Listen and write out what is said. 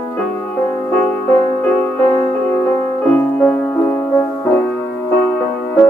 (no speech)